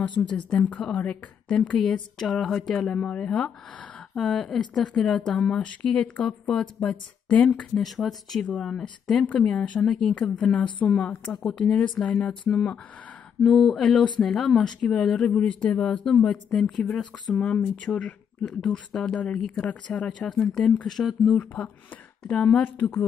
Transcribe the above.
Ասում ձեզ դեմքը արեք։ Դեմքը ես ճարահատյալ եմ արել, հա։ Այստեղ գրած ա մաշկի հետ կապված, բայց դեմք նշված չի, որ անես։ Դեմքը միանշանակ ինքը վնասում ա, ծակոտիներս լայնացնում ա։ Նու էլոսն էլ, հա, մաշկի վրա լրիվ ուրիշ ձև ա ազդում, բայց դեմքի վրա սկսում ա ինչ-որ դուրս տալ, ալերգիկ ռեակցիա առաջացնել, դեմքը շատ նուրբ ա։ Դրա համար դուք։